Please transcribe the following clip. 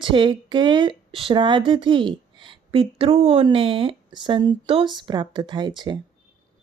છે કે શ્રાદ્ધથી પિતૃઓને સંતોષ પ્રાપ્ત થાય છે.